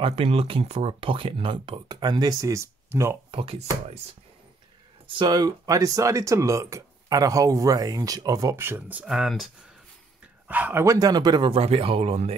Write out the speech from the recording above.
I've been looking for a pocket notebook, and this is not pocket size. So I decided to look at a whole range of options, and I went down a bit of a rabbit hole on